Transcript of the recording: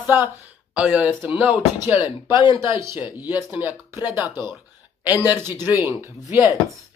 A ja jestem nauczycielem. Pamiętajcie, jestem jak Predator. Energy drink, więc.